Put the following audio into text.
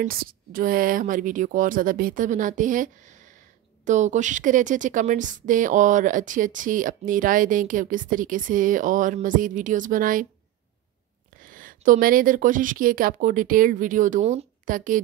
जो है हमारी वीडियो को और ज़्यादा बेहतर बनाते हैं। तो कोशिश करें अच्छे अच्छे कमेंट्स दें और अच्छी अच्छी अपनी राय दें कि अब किस तरीके से और मज़ीद वीडियोस बनाएं। तो मैंने इधर कोशिश की है कि आपको डिटेल्ड वीडियो दूं ताकि।